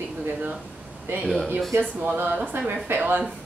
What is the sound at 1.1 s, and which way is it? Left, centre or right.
Speech, right.